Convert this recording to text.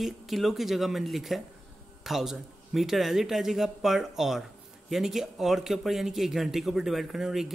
Kilo की जगह मैंने लिखा है 1000 metre as it आ जाएगा पर आवर, यानी कि आवर के ऊपर, यानी कि एक घंटे के ऊपर डिवाइड करना है और एक।